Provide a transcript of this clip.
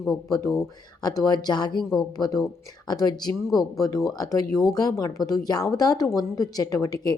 ಹೋಗ್ಬೋದು, ಅಥವಾ ಜಾಗಿಂಗ್ ಹೋಗ್ಬೋದು, ಅಥವಾ ಜಿಮ್ಗೆ ಹೋಗ್ಬೋದು, ಅಥವಾ ಯೋಗ ಮಾಡ್ಬೋದು. ಯಾವುದಾದ್ರೂ ಒಂದು ಚಟುವಟಿಕೆ.